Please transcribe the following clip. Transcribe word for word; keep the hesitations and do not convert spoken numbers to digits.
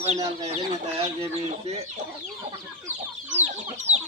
పందాలకి అయితే మేము తయారు చేపించి.